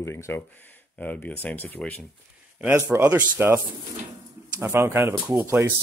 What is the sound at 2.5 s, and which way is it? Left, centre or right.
Speech, centre.